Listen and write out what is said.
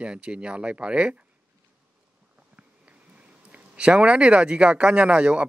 ပြန်ကြေညာလိုက်ပါတယ်။ ရန်ကုန်တိုင်းဒေသကြီးကကညနရုံးအ